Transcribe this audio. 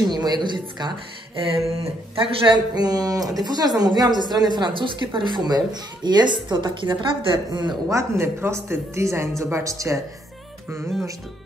Mojego dziecka. Także dyfuzor zamówiłam ze strony Francuskie Perfumy. Jest to taki naprawdę ładny, prosty design. Zobaczcie. Może